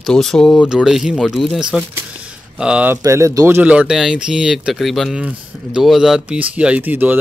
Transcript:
200 जोड़े ही मौजूद हैं इस वक्त। पहले दो जो लॉटें आई थी, एक तकरीबन 2000 पीस की आई थी, 2000।